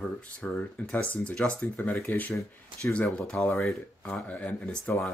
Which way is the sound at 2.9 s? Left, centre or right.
Left.